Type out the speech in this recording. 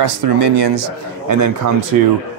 Through minions and then come to